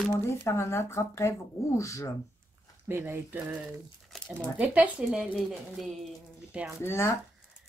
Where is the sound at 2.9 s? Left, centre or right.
Right.